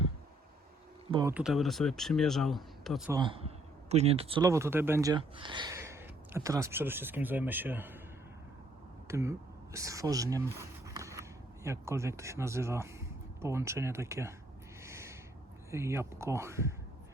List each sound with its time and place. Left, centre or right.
1.3 s speech: centre
3.1 s speech: centre
9.0 s speech: centre
14.8 s owl: centre
15.7 s speech: centre